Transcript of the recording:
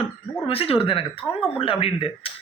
100 message வருது எனக்கு, தாங்க முடியல அப்படின்ட்டு.